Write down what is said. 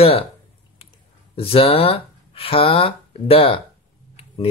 Za, ha, da. Ini.